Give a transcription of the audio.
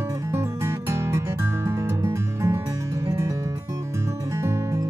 (no speech)